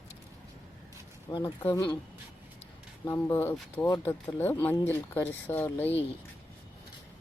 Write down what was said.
வணக்கம். நம்ம தோட்டத்தில் மஞ்சள் கரிசாலை.